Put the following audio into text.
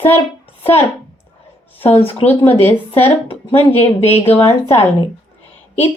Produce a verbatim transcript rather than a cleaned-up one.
सर्प सर्प. संस्कृतमध्ये सर्प म्हणजे वेगवान चालणे.